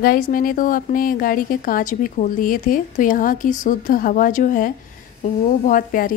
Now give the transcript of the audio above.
Guys मैंने तो अपने गाड़ी के कांच भी खोल दिए थे, तो यहाँ की शुद्ध हवा जो है वो बहुत प्यारी।